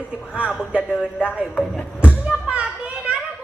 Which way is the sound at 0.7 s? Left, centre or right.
Right.